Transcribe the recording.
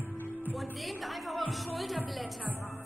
Und nehmt einfach eure Schulterblätter wahr.